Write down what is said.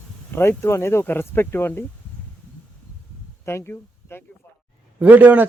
రైతు అనేది ఒక రెస్పెక్ట్ ఇవ్వండి. Thank you, thank you. Video.